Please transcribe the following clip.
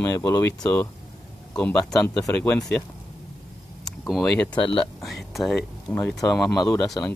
Por lo visto con bastante frecuencia. Como veis, esta es una que estaba más madura, se la han